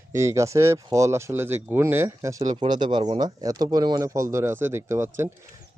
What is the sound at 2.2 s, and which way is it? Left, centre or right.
Speech, right.